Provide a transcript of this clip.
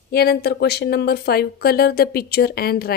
यानंतर question number 5, colour the picture and write.